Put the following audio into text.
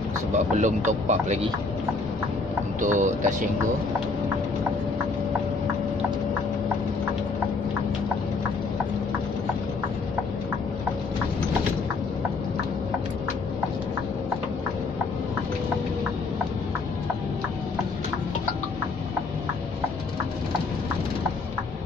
Sebab belum top up lagi untuk Touch 'n Go.